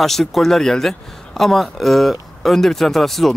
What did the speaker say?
Karşılıklı goller geldi. Ama önde bitiren taraf siz oldunuz.